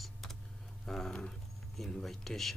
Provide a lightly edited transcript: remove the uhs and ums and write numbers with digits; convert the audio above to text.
Invitation.